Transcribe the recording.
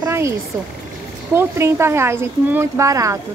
Pra isso. Por R$ 30, gente, muito barato.